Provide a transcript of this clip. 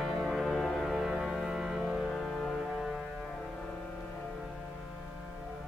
(no speech)